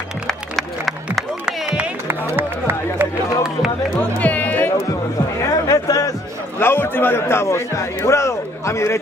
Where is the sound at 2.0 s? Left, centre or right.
Right.